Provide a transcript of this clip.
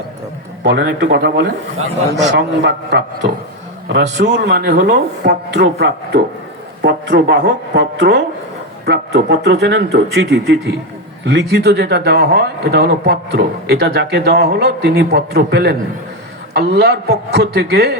বলেন, একটু কথা বলেন। সংবাদপ্রাপ্ত। রাসূল মানে হলো পত্রপ্রাপ্ত, পত্রবাহক, পত্র প্রাপ্ত। পত্র চেনেন তো? চিঠি, চিঠি লিখিত যেটা দেওয়া হয় এটা হলো পত্র। এটা যাকে দেওয়া হলো তিনি পত্র পেলেন। আল্লাহর পক্ষ থেকে।